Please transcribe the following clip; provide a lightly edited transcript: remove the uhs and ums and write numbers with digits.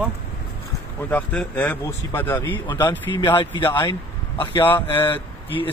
Und dachte, wo ist die Batterie? Und dann fiel mir halt wieder ein, ach ja, die ist.